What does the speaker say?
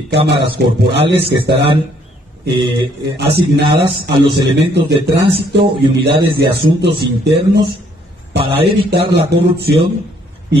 Cámaras corporales que estarán asignadas a los elementos de tránsito y unidades de asuntos internos para evitar la corrupción y